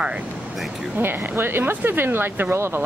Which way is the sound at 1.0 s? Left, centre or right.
Right.